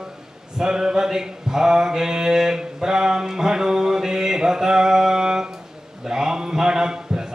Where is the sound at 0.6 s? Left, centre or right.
Right.